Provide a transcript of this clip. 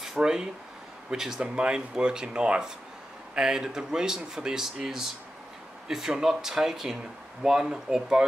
3, which is the main working knife. And the reason for this is if you're not taking one or both